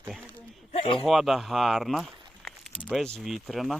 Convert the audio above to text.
Погода гарна, безвітряна.